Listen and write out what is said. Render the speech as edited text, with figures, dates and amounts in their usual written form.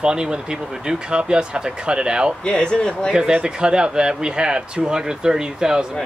Funny when the people who do copy us have to cut it out. Yeah, isn't it hilarious? Because they have to cut out that we have 230,000